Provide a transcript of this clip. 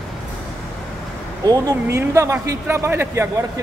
Ou no mínimo da marca que a gente trabalha aqui. Agora que